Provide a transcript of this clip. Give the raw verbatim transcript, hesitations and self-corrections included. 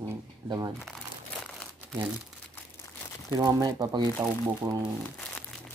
Laman. Yan. Pero mamaya ipapakita ko po kung.